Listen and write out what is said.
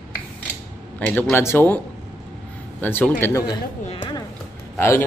Này lúc lên xuống. Lên xuống chỉnh ok. Nút ngã nè. Ừ.